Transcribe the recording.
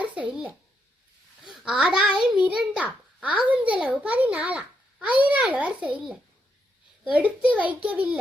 வரிசை இல்லை. ஆதாயம் 2ஆம், ஆகும் செலவு 14ஆம், அதனால வரிசை இல்லை. எடுத்து வைக்கவில்லை.